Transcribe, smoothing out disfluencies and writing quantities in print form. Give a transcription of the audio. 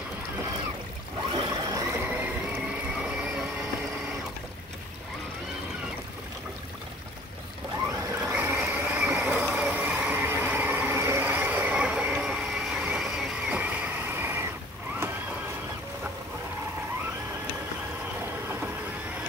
(no speech)